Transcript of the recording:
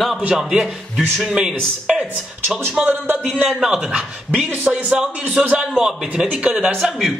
Ne yapacağım diye düşünmeyiniz. Evet, çalışmalarında dinlenme adına bir sayısal bir sözel muhabbetine dikkat edersen büyük.